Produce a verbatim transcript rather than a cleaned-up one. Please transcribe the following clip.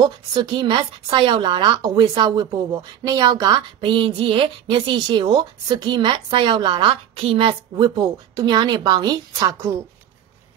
စကီမတ် စရောက်လာတာ အဝတ်စားဝတ်ဖို့ပေါ့။နှစ်ယောက်က ဘယင်ကြီးရဲ့မျက်စိရှိကို စကီမတ် စရောက်လာတာ ခီမတ် ဝတ်ဖို့။သူများနဲ့ပေါင်းရင် ချခု။